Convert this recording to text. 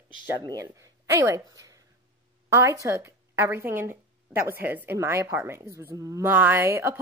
Shove me in. Anyway, I took everything in that was his in my apartment. This was my apartment.